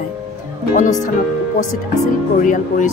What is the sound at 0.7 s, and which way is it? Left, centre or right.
Speech, left.